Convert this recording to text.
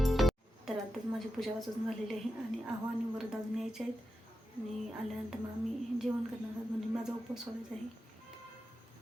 तर आताच माझी पूजा वाचून झालेली आहे आणि आहो आणि वरद अजून यायचे आहेत आणि आल्यानंतर मग आम्ही जेवण करणार आहोत, म्हणजे माझा उपवास सोडायचा आहे.